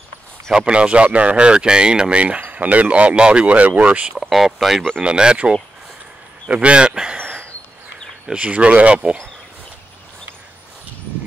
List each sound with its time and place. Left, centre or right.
0.6 s speech: right
4.2 s speech: centre
5.0 s speech: right
6.5 s speech: right
7.2 s chop: right
8.3 s speech: right